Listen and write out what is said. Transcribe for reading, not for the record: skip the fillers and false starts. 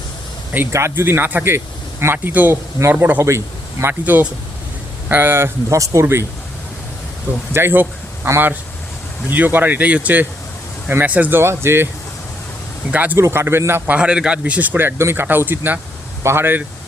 এই গাছ যদি না থাকে মাটি তো নড়বড় হবেই, মাটি তো ধস পড়বেই। তো যাই হোক, আমার ভিডিও করার এটাই হচ্ছে মেসেজ দেওয়া যে গাছগুলো কাটবেন না। পাহাড়ের গাছ বিশেষ করে একদমই কাটা উচিত না। পাহাড়ের।